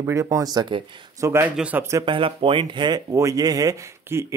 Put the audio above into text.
Video पहुंच सके। So guys, जो सबसे पहला पॉइंट है वो ये है कि